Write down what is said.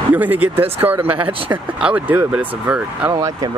You want me to get this car to match? I would do it, but it's a vert. I don't like convertibles.